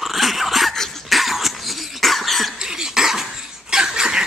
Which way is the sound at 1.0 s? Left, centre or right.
Centre.